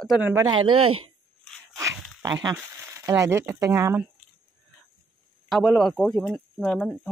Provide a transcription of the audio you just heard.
ตัวนั้นบ่ได้เลย ไปค่ะ อะไรเด็ดแต่งามัน เอาเบิดเลย โกที่มันหน่วยมัน